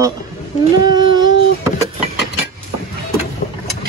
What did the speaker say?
No.